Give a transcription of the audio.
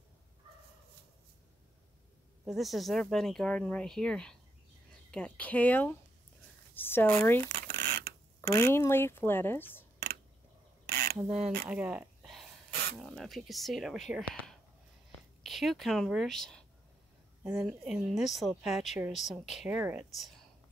But this is their bunny garden right here. Got kale, celery, green leaf lettuce, and then I got, I don't know if you can see it over here, cucumbers, and then in this little patch here is some carrots.